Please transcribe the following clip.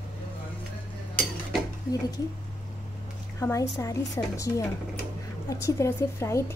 ये देखिए हमारी सारी सब्जियां अच्छी तरह से फ्राई।